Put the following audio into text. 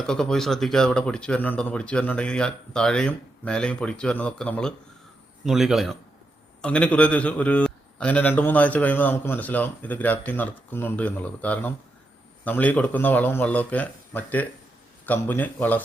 ഒക്കെ പോയി ശ്രദ്ധിക്കുക, ഇവിടെ പൊടിച്ചു വരുന്നുണ്ടോന്ന്. പൊടിച്ചു വരുന്നുണ്ടെങ്കിൽ താഴെയും മേലെയും പൊടിച്ചു വരുന്നതൊക്കെ നമ്മൾ നുള്ളിക്കളയണം. അങ്ങനെ കുറേ ദിവസം അങ്ങനെ 2-3 ആഴ്ച കഴിയുമ്പോൾ നമുക്ക് മനസ്സിലാവും ഇത് ഗ്രാഫ്റ്റിംഗ് നടക്കുന്നുണ്ട് എന്നുള്ളത്. കാരണം നമ്മൾ ഈ കൊടുക്കുന്ന വളവും വെള്ളമൊക്കെ മറ്റേ കമ്പിന്.